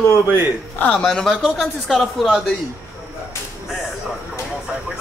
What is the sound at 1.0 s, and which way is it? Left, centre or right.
Speech, centre.